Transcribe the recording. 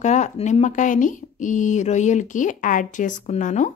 ఒక నిమ్మకాయని ఈ రొయ్యలకి యాడ్ చేసుకున్నాను.